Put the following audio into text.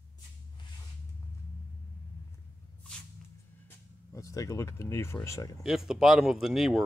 Let's take a look at the knee for a second. If the bottom of the knee were